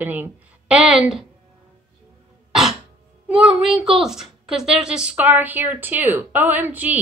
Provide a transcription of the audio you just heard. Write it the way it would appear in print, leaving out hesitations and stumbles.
And more wrinkles, because there's a scar here too. OMG.